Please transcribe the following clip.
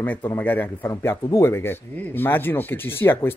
Permettono magari anche di fare un piatto o due, perché immagino che ci sia questo.